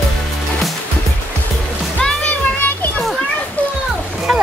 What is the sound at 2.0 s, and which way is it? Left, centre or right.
Music, centre.